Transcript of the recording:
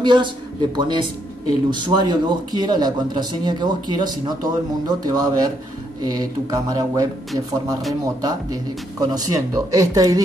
Le pones el usuario que vos quieras, la contraseña que vos quieras, si no todo el mundo te va a ver tu cámara web de forma remota, desde conociendo este ID.